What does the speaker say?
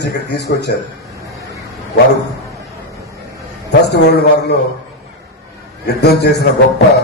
ఇక్కడ తీసుకొచ్చారు. వారు first world war లో యుద్ధం చేసిన గొప్ప.